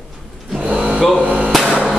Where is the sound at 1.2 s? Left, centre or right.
Right.